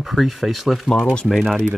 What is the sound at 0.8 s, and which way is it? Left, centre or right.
Speech, centre.